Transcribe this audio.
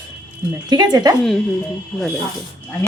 ঠিক আছে এটা? হুম হুম হুম ভালো হয়েছে। আমি।